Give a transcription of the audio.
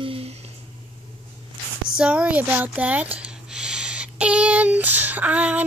Sorry about that. And I'm